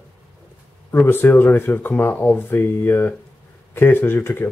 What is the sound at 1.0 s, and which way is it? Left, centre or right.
Speech, left.